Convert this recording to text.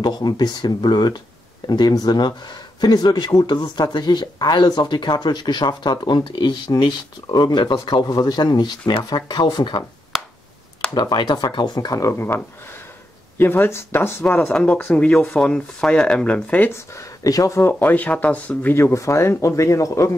Doch ein bisschen blöd. In dem Sinne finde ich es wirklich gut, dass es tatsächlich alles auf die Cartridge geschafft hat und ich nicht irgendetwas kaufe, was ich dann nicht mehr verkaufen kann. Oder weiterverkaufen kann irgendwann. Jedenfalls, das war das Unboxing-Video von Fire Emblem Fates. Ich hoffe, euch hat das Video gefallen und wenn ihr noch irgend